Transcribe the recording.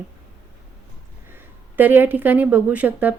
तर या ठिकाणी बघू शकता.